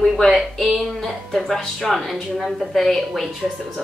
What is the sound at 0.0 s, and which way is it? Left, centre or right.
Speech, centre.